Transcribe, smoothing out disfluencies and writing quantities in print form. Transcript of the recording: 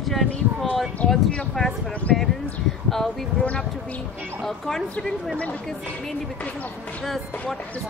Journey for all three of us, for our parents. We've grown up to be confident women mainly because of what this.